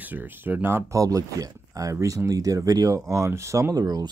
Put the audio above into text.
They're not public yet. I recently did a video on some of the rules.